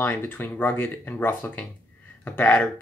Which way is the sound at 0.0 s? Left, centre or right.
Left.